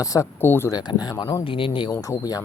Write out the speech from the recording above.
29ဆိုတဲ့ဂဏန်းပါနော်ဒီနေ့နေကုန်ထိုးပေးရ